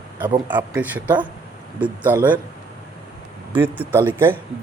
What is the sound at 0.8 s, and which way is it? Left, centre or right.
Speech, centre.